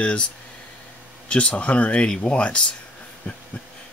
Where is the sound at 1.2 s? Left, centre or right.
Left.